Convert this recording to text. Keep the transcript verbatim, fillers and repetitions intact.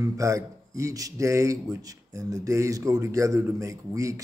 Impact each day, which and the days go together to make weeks.